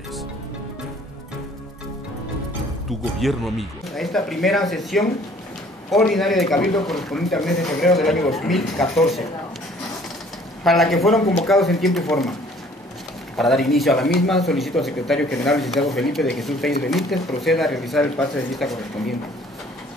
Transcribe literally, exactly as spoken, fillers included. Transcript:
Tu gobierno amigo. A esta primera sesión ordinaria de Cabildo correspondiente al mes de febrero del año dos mil catorce, para la que fueron convocados en tiempo y forma. Para dar inicio a la misma, solicito al secretario general, licenciado Felipe de Jesús Telles Benítez, proceda a realizar el pase de lista correspondiente.